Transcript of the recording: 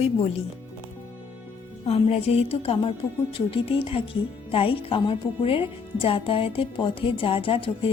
বলি। আমরা যেহেতু কামারপুকুর চটিতেই থাকি, তাই কামারপুকুরের যাতায়াতের পথে যা যা চোখে